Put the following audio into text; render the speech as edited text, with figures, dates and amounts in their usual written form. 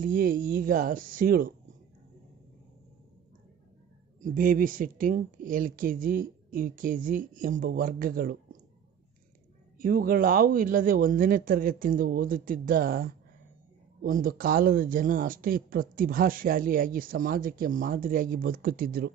ಅಲ್ಲಿಯೇ ಈಗ ಸೀಳು. Baby sitting, LKG, UKG ಎಂಬ ವರ್ಗಗಳು, ಇವುಗಳ್ಯಾವೂ ಇಲ್ಲದೆ ಒಂದನೇ ತರಗತಿಯಿಂದ ಓದುತ್ತಿದ್ದ ಒಂದು ಕಾಲದ ಜನ ಅಷ್ಟೇ ಪ್ರತಿಭಾಶಾಲಿಯಾಗಿ ಸಮಾಜಕ್ಕೆ ಮಾದರಿಯಾಗಿ ಬದುಕುತ್ತಿದ್ದರು.